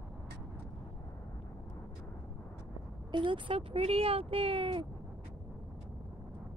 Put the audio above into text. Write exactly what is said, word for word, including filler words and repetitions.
It looks so pretty out there.